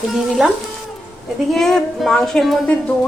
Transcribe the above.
দিয়ে দিলাম। এদিকে মাংসের মধ্যে দই।